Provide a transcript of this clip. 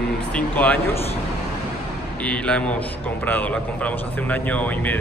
5 años y la hemos comprado, la compramos hace un año y medio.